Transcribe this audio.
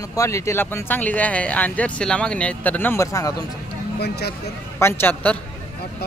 क्वालिटीला पण चांगली गाय आहे आणि जर्सीला मागणी आहे. तर नंबर सांगा तुमचा. 75. 75.